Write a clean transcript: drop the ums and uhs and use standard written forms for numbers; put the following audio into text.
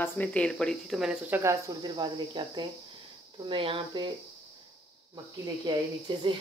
घास में तेल पड़ी थी तो मैंने सोचा घास थोड़ी देर बाद लेके आते हैं, तो मैं यहाँ पे मक्की लेके आई नीचे से।